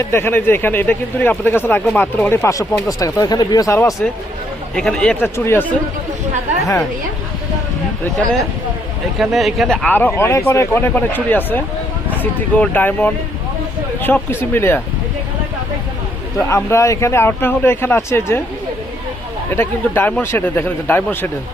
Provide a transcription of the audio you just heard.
দেখেন এই যে এখানে এটা কিন্তু আপনাদের কাছে রাখবো মাত্র অনলি 550 টাকা। তো এখানে বিএস আরও আছে, এখানে এই একটা চুড়ি আছে, হ্যাঁ এখানে এখানে এখানে আরো অনেক অনেক অনেক অনেক চুড়ি আছে, city gold, diamond সব কিছু মিলিয়ে। তো আমরা এখানে আরেকটা হলো এখানে আছে যে এটা কিন্তু ডায়মন্ড শেডের, দেখেন ডায়মন্ড শেডের।